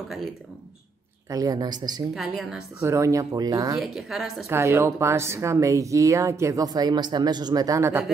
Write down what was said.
Προκαλείται όμως. Καλή Ανάσταση. Καλή Ανάσταση. Χρόνια πολλά. Υγεία και χαρά στα σπίτια. Καλό Πάσχα με υγεία και εδώ θα είμαστε αμέσως μετά να τα πούμε.